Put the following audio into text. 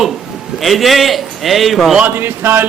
এই যে এই ভুয়া জিনিসটা।